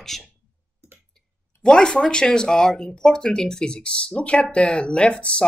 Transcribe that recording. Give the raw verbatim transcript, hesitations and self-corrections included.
Why functions are important in physics? Look at the left side.